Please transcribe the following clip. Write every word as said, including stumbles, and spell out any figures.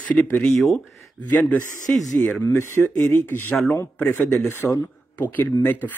Philippe Rio vient de saisir monsieur Éric Jalon, préfet de l'Essonne, pour qu'il mette